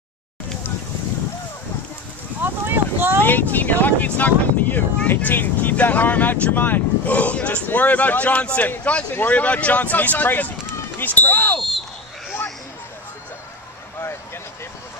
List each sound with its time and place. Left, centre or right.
2.4 s boat: right
3.3 s speech: left